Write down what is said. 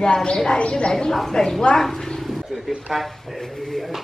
Giờ để đây chứ để nó lóc kỳ quá. Chưa tiếp khách.